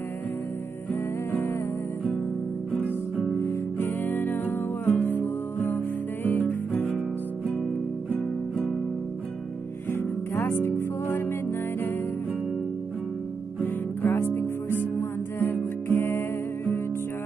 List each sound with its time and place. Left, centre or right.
3.3 s music: left
9.8 s music: left
14.0 s music: left